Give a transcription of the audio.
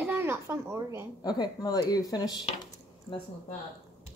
I'm not from Oregon. Okay, I'm going to let you finish messing with that.